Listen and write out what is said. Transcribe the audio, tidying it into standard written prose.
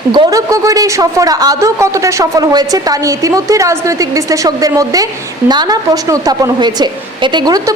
গৌরব গগৈর এই সফর আদৌ কতটা সফল হয়েছে তা নিয়ে ইতিমধ্যে রাজনৈতিক বিশ্লেষকদের মধ্যে নানা প্রশ্ন উত্থাপন হয়েছে। এতে গুরুত্ব।